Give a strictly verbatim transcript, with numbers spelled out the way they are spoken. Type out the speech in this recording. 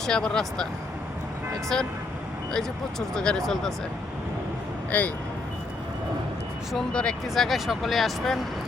আবার রাস্তা দেখছেন, এই যে প্রচুর গাড়ি চলতেছে। এই সুন্দর একটি জায়গায় সকলে আসবেন।